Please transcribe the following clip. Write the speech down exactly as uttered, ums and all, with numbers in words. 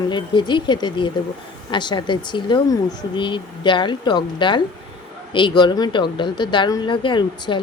Omelette ভেজেই খেতে দিয়ে দেবো। আর সাথে ছিল মুসুরির ডাল, টক ডাল। এই গরমে টক ডাল তো দারুণ লাগে। আর উচ্ছে আলু।